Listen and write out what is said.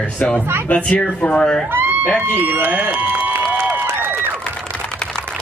So let's hear for Becky Led.